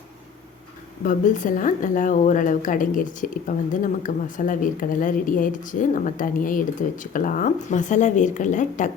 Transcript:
Bubbles எல்லாம் நல்லா ஓரளவுக்கு அடங்கிருச்சு. இப்போ வந்து நமக்கு மசாலா வேர்க்கடலை ரெடி ஆயிடுச்சு. நம்ம தனியாக எடுத்து வச்சுக்கலாம். மசாலா வேர்க்கடலை.